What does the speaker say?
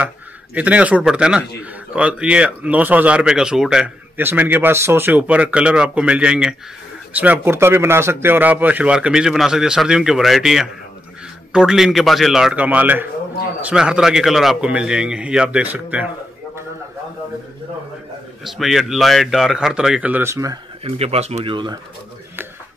इतने का सूट पड़ता है ना, तो ये 900-1000 रुपये का सूट है। इसमें इनके पास 100 से ऊपर कलर आपको मिल जाएंगे। इसमें आप कुर्ता भी बना सकते हैं और आप शलवार कमीज़ भी बना सकते हैं। सर्दियों की वैरायटी है टोटली इनके पास ये लाट का माल है। इसमें हर तरह के कलर आपको मिल जाएंगे, ये आप देख सकते हैं। इसमें ये लाइट डार्क हर तरह के कलर इसमें इनके पास मौजूद है।